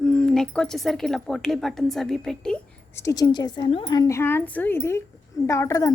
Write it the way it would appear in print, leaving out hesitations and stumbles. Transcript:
Neck వచ్చేసరికి ఇలా potli buttons అవి పెట్టి స్టిచ్చింగ్ చేశాను. అండ్ హ్యాండ్స్ ఇది డాటర్.